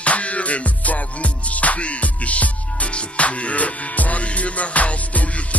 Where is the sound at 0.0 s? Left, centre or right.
Left.